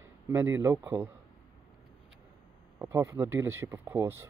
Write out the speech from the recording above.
Many local, apart from the dealership of course.